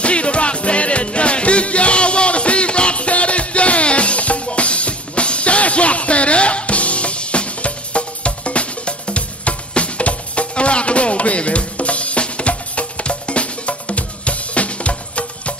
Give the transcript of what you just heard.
See the rock steady dance. If y'all wanna see Rock Steady dance, dance Rock Steady. Rock and roll, baby.